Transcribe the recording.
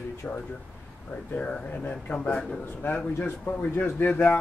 Charger right there, and then come back to this one. That we just did that.